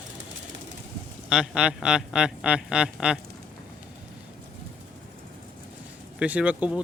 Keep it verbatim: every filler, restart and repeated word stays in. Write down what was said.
আয় আয় আয় আয় আয় আয় আয়। বেশিরভাগ কবুতর।